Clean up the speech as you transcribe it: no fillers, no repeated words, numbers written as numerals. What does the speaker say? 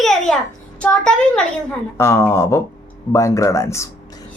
അറിയാം, ചോട്ടാഭീം കളിക്കുന്ന സാധനം. ആ, അപ്പം ഭയങ്കര ഡാൻസ്.